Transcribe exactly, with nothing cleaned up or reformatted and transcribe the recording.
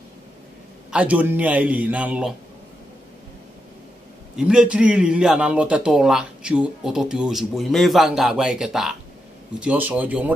Ajọ nni a ili na nlọ, immediately ili nri a na nlọ, teta ụla chi ụtụtụ ozugbo, ime ife a m ga-agwa gị kịta, uti ọsọ ọjọọ.